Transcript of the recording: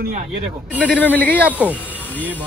ये देखो। कितने दिन में मिल गई आपको? ये?